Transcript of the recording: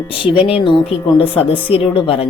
ശിവനെ നോക്കിക്കൊണ്ട് സദസ്യരോട് പറഞ്ഞു.